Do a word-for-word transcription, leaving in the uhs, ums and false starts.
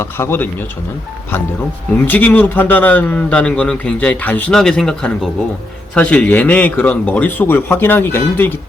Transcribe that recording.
하거든요. 저는 반대로 움직임으로 판단한다는 거는 굉장히 단순하게 생각하는 거고, 사실 얘네의 그런 머릿속을 확인하기가 힘들기.